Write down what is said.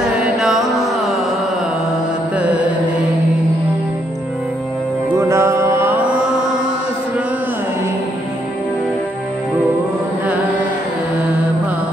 Sanatani Gunasrayi.